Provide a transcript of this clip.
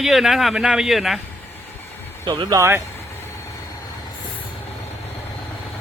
ยื่นนะทำเป็นหน้าไม่ยื่นนะ จบเรียบร้อย